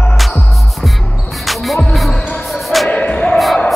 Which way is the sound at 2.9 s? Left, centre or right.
Left.